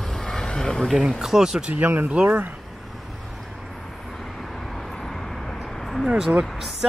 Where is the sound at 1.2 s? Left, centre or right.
Centre.